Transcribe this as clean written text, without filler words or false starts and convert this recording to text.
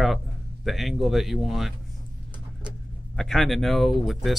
Out the angle that you want. I kind of know with this.